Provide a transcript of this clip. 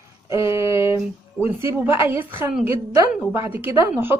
ونسيبه بقى يسخن جدا، وبعد كده نحط.